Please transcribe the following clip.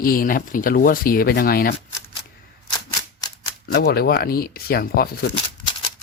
เองนะครับ ถึงจะรู้ว่าสีเป็นยังไงนะครับ แล้วบอกเลยว่าอันนี้เสียงเพราะสุดๆ